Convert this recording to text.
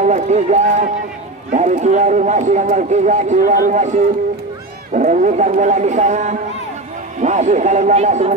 Nomor 3 dari Ciwaru masih nomor 3 Ciwaru masih berebutan bola di sana. Masih Kalibata.